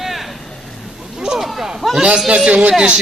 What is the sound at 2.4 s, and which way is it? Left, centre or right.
Speech, right.